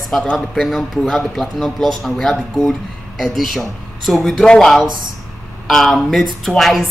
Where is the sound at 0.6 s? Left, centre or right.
Centre.